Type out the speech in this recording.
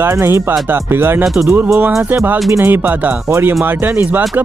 नहीं पाता। बिगाड़ना तो दूर, वो वहाँ से भाग भी नहीं पाता। और ये मार्टिन इस बात का